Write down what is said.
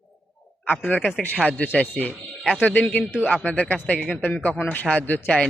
আপনাদের কাছ থেকে সাহায্য চাইছি। এতদিন কিন্তু আপনাদের কাছ থেকে কিন্তু আমি কখনো সাহায্য চাইনি।